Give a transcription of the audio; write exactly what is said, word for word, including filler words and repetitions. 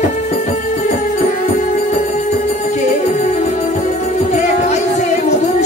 কে কে গাইছে মধুর?